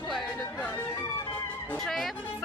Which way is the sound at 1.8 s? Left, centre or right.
Centre.